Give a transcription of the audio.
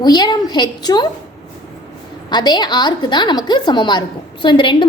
உயரம் ஹெச்சும் அதே ஆருக்கு தான் நமக்கு சமமாக இருக்கும். ஸோ இந்த ரெண்டு.